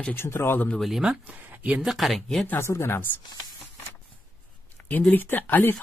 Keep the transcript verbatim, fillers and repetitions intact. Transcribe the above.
Tushuntira oldim deb o'ylayman. Endi qarang, yana narsa o'rganamiz. Endilikda alif.